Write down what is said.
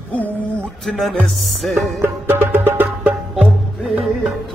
Put nanese. Opet.